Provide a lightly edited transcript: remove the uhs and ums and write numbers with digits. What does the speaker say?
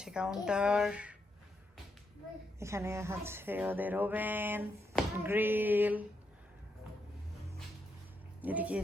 Counter, এখানে হচ্ছে ওদের ওভেন, গ্রিল, এদিকে।